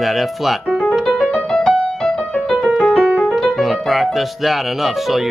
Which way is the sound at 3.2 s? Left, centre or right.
Centre.